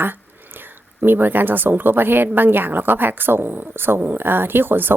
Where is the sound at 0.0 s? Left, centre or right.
Right.